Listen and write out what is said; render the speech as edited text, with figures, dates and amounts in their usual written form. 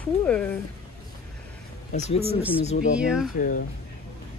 Cool. Was willst du denn für eine Soda Bier. Holen für?